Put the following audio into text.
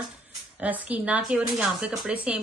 ना सकीना के और हियाम के कपड़े सेम।